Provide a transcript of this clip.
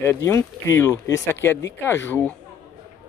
É de 1 quilo. Esse aqui é de caju.